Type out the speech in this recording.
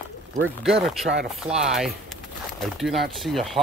We're gonna try to fly. I do not see a hawk.